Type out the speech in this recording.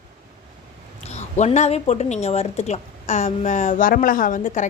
ஒன்றாவே போட்டு நீங்கள் வறுத்துக்கலாம். வரமிளகா வந்து கரெக்டாக.